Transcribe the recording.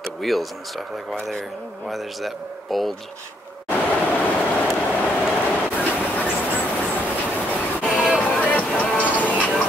The wheels and stuff, like why there's that bulge.